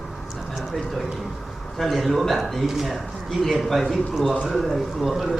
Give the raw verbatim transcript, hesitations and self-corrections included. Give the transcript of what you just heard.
นะด้วยตัวเอง ถ้าเรียนรู้แบบนี้เนี่ยยิ่งเรียนไปยิ่งกลัวเขาเลยกลัวเขาเลย